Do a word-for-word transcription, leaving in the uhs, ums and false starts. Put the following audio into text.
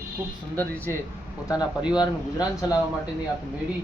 ખૂબ સુંદર રીતે પોતાના પરિવારનું ગુજરાન ચલાવવા માટેની આ મેળી.